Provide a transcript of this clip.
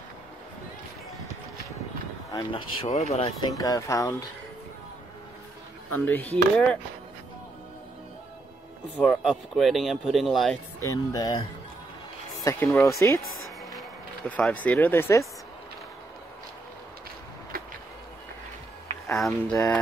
I'm not sure, but I think I found under here for upgrading and putting lights in the second row seats. The 5-seater this is. And